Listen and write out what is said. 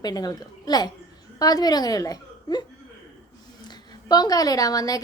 പെണ്ണുങ്ങൾക്ക് അല്ലേ? പാതി പേരും അങ്ങനെയല്ലേ? പൊങ്കാലയിടാൻ.